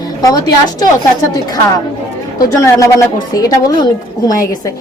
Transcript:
বাবা তুই আসছো, আচ্ছা তুই খা, তোর জন্য রান্না বান্না করছি, এটা বলে উনি ঘুমায় গেছে।